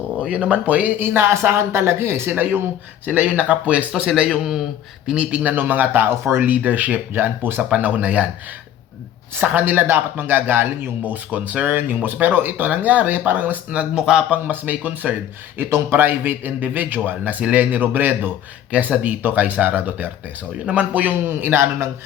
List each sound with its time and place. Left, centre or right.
0.3 s speech: right
0.9 s speech: right
2.3 s speech: right
3.1 s speech: right
4.0 s a man's voice: centre; by 6.1 s right
6.1 s speech: right
6.4 s speech: right
9.4 s speech: right
11.1 s speech: right
14.0 s a man's voice: centre
14.3 s speech: right
15.5 s speech: right
21.2 s speech: right